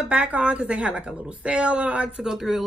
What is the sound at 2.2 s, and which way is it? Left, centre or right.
Speech, centre.